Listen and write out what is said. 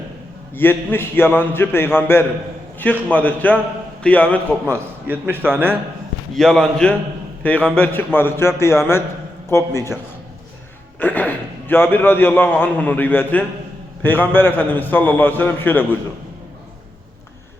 70 yalancı peygamber çıkmadıkça kıyamet kopmaz. 70 tane yalancı peygamber çıkmadıkça kıyamet kopmayacak. Cabir radıyallahu anh'un rivayeti, Peygamber Efendimiz sallallahu aleyhi ve sellem şöyle buyurdu.